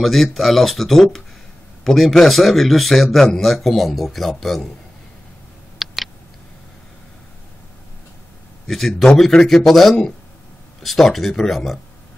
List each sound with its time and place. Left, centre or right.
0.0 s speech: centre
5.8 s a sound: centre
8.6 s speech: centre